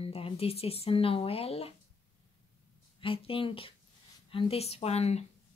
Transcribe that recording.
And this is Noel, I think. And this one.